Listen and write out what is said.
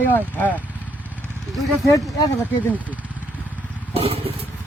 হ্যাঁ। দুইটা সেট 1000 টাকা দিচ্ছি।